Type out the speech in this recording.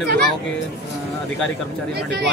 विभागों के अधिकारी कर्मचारी हमने डिप्लॉय।